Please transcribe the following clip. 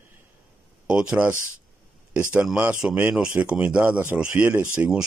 Otras están más o menos recomendadas a los fieles según